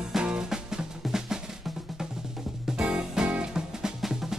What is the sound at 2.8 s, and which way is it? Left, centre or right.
Music, right.